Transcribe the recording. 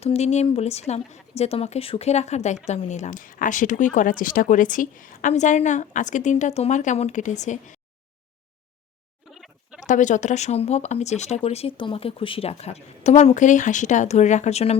প্রথম দিনই আমি বলেছিলাম যে তোমাকে সুখে রাখার দায়িত্ব আমি নিলাম, আর সেটুকুই করার চেষ্টা করেছি। আমি জানি না আজকের দিনটা তোমার কেমন কেটেছে, তবে যতটা সম্ভব আমি চেষ্টা করেছি তোমাকে খুশি রাখার। তোমার মুখের এই হাসিটা ধরে রাখার জন্য।